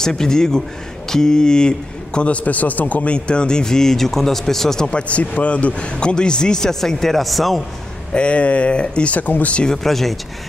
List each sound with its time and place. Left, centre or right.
0.0 s a man's voice: centre
5.0 s a man's voice: left; by 7.6 s centre
8.1 s speech: left
9.7 s speech: centre